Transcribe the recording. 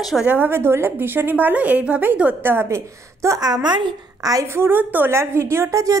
সোজাভাবে ধরলে ভীষণই ভালো, এইভাবেই ধরতে হবে। তো আমার আইভুরু তোলার ভিডিওটা যদি